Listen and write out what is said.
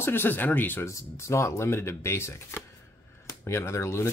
Also just says energy, so it's not limited to basic. We got another Luna.